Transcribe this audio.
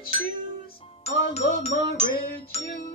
Shoes. I love my red shoes.